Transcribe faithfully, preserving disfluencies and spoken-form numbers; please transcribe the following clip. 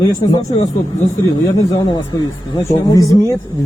Ну я ж не знав, що я вас тут зустріну. Я ж не взяв на вас повістку. Значить, То я можу. візьміть.